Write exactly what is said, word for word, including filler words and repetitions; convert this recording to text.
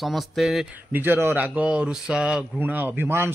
ସମସ୍ତେ ନିଜର ରାଗ, ରୁଷା, ଘୃଣା, ଅଭିମାନ।